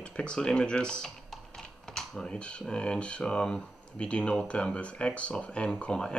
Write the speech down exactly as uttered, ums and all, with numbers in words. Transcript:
Pixel images, right? And um, we denote them with x of n comma.